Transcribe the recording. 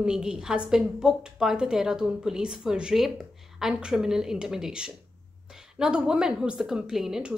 Negi has been booked by the Dehradun police for rape and criminal intimidation. Now, the woman who's the complainant,